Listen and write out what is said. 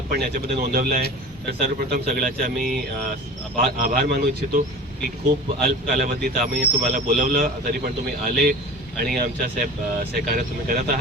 पण याच्यामध्ये नोंदवलं आहे. तर सर्वप्रथम सगळ्याचे आम्ही आभार मानू इच्छितो की खूप अल्प कालावधीत आम्ही तुम्हाला बोलवलं, तरी पण तुम्ही आले आणि आमच्या सहकार्य तुम्ही करत आहात.